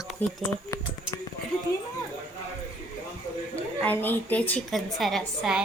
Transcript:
इथे आणि इथे चिकनचा रस्सा आहे.